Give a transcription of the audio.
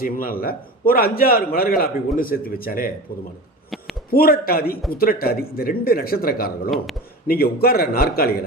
அவசியம்லாம் இல்லை. ஒரு 5-6 மலர்களை அப்படி ஒன்று சேர்த்து வச்சாலே போதுமானது. பூரட்டாதி உத்திரட்டாதி இந்த 2 நட்சத்திரக்காரர்களும் நீங்கள் உட்கார்ற நாற்காலிகளை